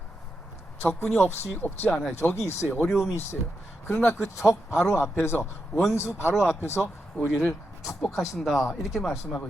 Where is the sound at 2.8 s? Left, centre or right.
Centre.